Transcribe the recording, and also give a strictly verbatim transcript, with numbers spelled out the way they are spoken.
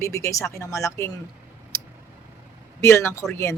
Bibigay sa akin ng malaking bill ng kuryente.